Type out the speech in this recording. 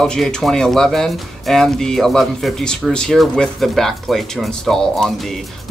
LGA 2011 and the 1150 screws here with the backplate to install on the